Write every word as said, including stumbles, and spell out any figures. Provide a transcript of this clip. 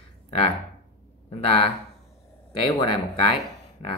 Rồi chúng ta kéo qua đây một cái. Rồi.